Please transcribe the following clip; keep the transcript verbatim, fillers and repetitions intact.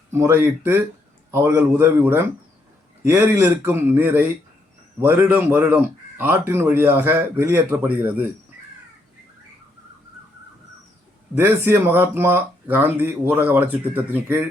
முறையிட்டு அவர்கள் உதவியுடன் ஏரியில் இருக்கும் நீரை வருடம் வருடம் ஆற்றின் வழியாக வெளியேற்றப்படுகிறது. தேசிய மகாத்மா காந்தி ஊரக வளர்ச்சி திட்டத்தின் கீழ்.